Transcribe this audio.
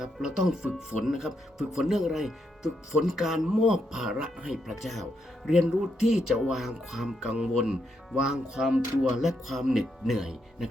เราต้องฝึกฝนนะครับ ฝึกฝนเรื่องอะไร ฝึกฝนการมอบภาระให้พระเจ้า เรียนรู้ที่จะวางความกังวล วางความกลัวและความเหน็ดเหนื่อยนะ